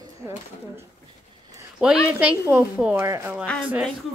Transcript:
What are you thankful for, Alexis? I'm thankful.